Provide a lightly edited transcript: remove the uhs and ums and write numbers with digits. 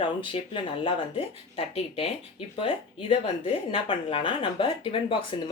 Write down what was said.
Round ஷேப்பில் நல்லா வந்து தட்டிக்கிட்டேன். இப்போ இதை வந்து என்ன பண்ணலான்னா, நம்ம டிஃபன் பாக்ஸ் இந்த